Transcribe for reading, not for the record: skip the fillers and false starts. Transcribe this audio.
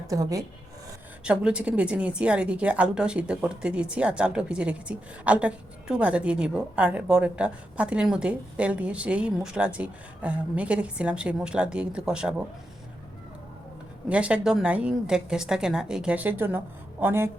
হবে। সবগুলো চিকেন ভেজে নিয়েছি, আর এদিকে আলুটাও সিদ্ধ করতে দিয়েছি, আর চালটাও ভিজে রেখেছি। আলুটাকে একটু ভাজা দিয়ে নিব। আর বড় একটা পাতিলের মধ্যে তেল দিয়ে সেই মশলা যে মেখে রেখেছিলাম সেই মশলা দিয়ে কিন্তু কষাবো। গ্যাস একদম নাই, গ্যাস থাকে না, এই গ্যাসের জন্য অনেক।